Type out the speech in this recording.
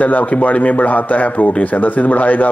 आपकी बॉडी में बढ़ाता है, प्रोटीन सिंथेसिस बढ़ाएगा।